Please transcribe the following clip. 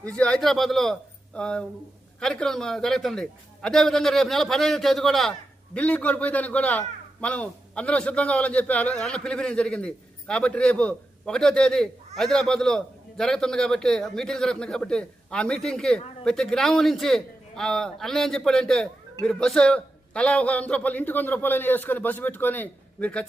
హైదరాబాద్లో కార్యక్రమం జరుగుతుంది. అదేవిధంగా రేపు నెల 15వ తేదీ కూడా ఢిల్లీకి కూడా పోయేదానికి కూడా మనం అందరం సిద్ధం కావాలని చెప్పి అన్న పిలుపునివ్వడం జరిగింది. కాబట్టి రేపు 1వ తేదీ హైదరాబాద్లో జరుగుతుంది కాబట్టి, మీటింగ్ జరుగుతుంది కాబట్టి ఆ మీటింగ్కి ప్రతి గ్రామం నుంచి అన్న ఏం చెప్పాడంటే, మీరు బస్సు తలా ఒక 100 రూపాయలు, ఇంటికి 100 రూపాయలు వేసుకొని బస్సు పెట్టుకొని మీరు.